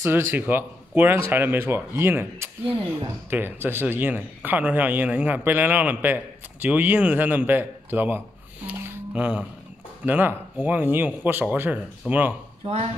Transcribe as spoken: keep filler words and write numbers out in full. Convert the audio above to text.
四十七克，果然猜的没错，银的。银的是吧？对，这是银的，看着像银的，你看白亮亮的白，只有银子才能白，知道吧？嗯，那那，我给你用火烧个试试，中不中？中啊。